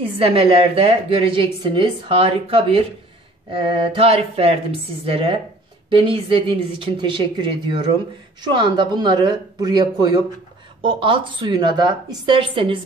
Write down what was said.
İzlemelerde göreceksiniz. Harika bir tarif verdim sizlere. Beni izlediğiniz için teşekkür ediyorum. Şu anda bunları buraya koyup o alt suyuna da isterseniz.